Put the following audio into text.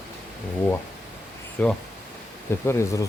Во. Все. Тепер я зрозумів.